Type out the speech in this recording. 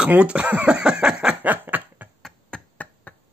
Кмут.